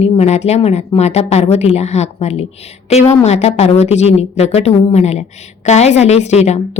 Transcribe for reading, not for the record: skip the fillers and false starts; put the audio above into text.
मनातल्या मनात माता पार्वतीला हाक मारली. तेव्हा माता पार्वतीजींनी प्रकट होऊन म्हणाल्या, काय झाले श्रीराम?